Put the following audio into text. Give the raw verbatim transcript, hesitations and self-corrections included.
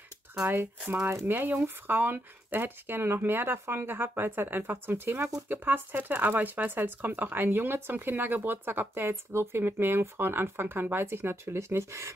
Dreimal Meerjungfrauen. Da hätte ich gerne noch mehr davon gehabt, weil es halt einfach zum Thema gut gepasst hätte. Aber ich weiß halt, es kommt auch ein Junge zum Kindergeburtstag. Ob der jetzt so viel mit Meerjungfrauen anfangen kann, weiß ich natürlich nicht.